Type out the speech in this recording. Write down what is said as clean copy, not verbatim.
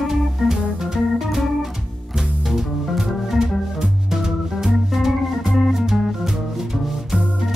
(no speech)